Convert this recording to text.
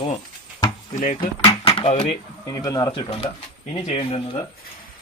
ഇതിലേക്ക് പകുതി ഇനിയിപ്പോൾ നിറച്ചിട്ടുണ്ട്. ഇനി ചെയ്യേണ്ടുന്നത്